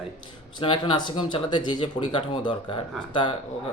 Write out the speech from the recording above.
বলছিলাম, একটা নার্সিংহোম চালাতে যে যে পরিকাঠামো দরকার তা।